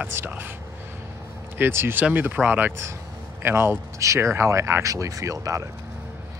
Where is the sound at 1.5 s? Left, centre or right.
Right.